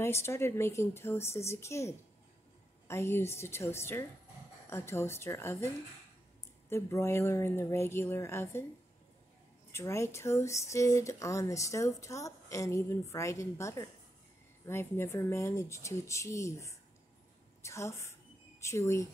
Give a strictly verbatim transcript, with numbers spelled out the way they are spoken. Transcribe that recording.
I started making toast as a kid. I used a toaster, a toaster oven, the broiler in the regular oven, dry toasted on the stovetop, and even fried in butter. And I've never managed to achieve tough, chewy